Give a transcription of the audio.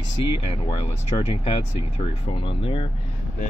C and wireless charging pad, so you can throw your phone on there. Then